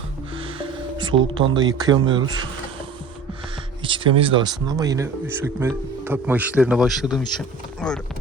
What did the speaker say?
Soğuktan da yıkayamıyoruz. İç temizdi aslında ama yine sökme takma işlerine başladığım için öyle.